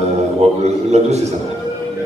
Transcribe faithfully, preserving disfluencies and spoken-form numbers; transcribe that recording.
La due sessanta.